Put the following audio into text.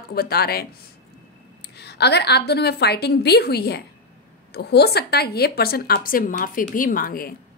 को बता रहे हैं। अगर आप दोनों में फाइटिंग भी हुई है तो हो सकता है ये पर्सन आपसे माफी भी मांगे।